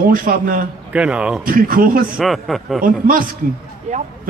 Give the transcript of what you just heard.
Orangefarbene Trikots und Masken. Ja.